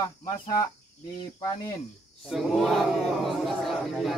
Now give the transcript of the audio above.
Masak dipanen. Semua buah masak dipanen.